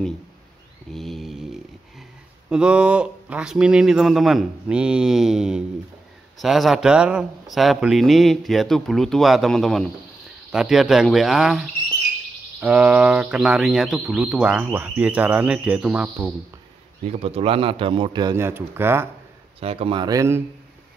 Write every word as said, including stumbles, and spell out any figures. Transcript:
Nih. Untuk Rasmin ini teman-teman. Nih, saya sadar saya beli ini dia tuh bulu tua teman-teman. Tadi ada yang W A, eh, kenarinya itu bulu tua. Wah, piye carane dia itu mabung. Ini kebetulan ada modelnya juga. Saya kemarin.